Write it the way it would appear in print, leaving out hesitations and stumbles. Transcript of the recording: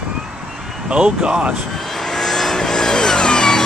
Oh gosh.